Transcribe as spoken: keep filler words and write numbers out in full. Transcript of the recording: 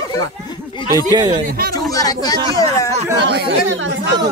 ¿Y qué?